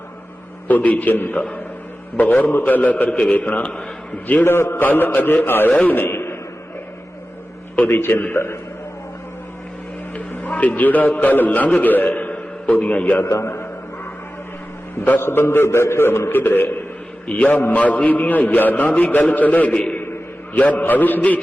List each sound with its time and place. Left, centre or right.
0.7 s a man's voice: left
4.4 s a man's voice: left
4.8 s a man's voice: left
7.9 s a man's voice: left
10.2 s a man's voice: left
13.2 s a sound: left
15.2 s a man's voice: left
16.3 s a man's voice: left
20.0 s a sound: left
20.6 s a man's voice: left